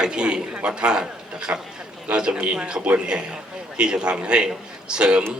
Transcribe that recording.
ที่วัดธาตุนะครับก็จะมีขบวนแห่ที่จะทำให้เสริม